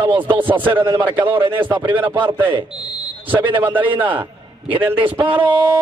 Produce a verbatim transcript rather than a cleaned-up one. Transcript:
Estamos dos a cero en el marcador en esta primera parte. Se viene Mandarina. Viene el disparo.